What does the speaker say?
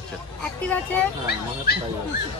Active আছে। হ্যাঁ, মানে তাই।